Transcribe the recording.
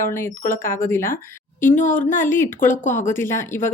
ಅವಳನ್ನ ಎತ್ಕೊಳ್ಳೋಕೆ ಆಗೋದಿಲ್ಲ, ಇನ್ನು ಅವ್ರನ್ನ ಅಲ್ಲಿ ಇಟ್ಕೊಳ್ಳೋಕ್ಕೂ ಆಗೋದಿಲ್ಲ. ಇವಾಗ.